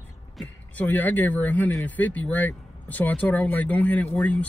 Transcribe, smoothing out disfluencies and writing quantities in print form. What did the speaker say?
So yeah, I gave her 150, right? So I told her, I was like, go ahead and order you